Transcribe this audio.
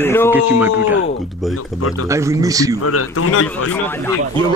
Forget you, my brother. Goodbye, Commander. I will miss you. Brother, don't leave us.